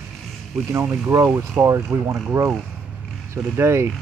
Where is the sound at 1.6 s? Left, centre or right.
Right.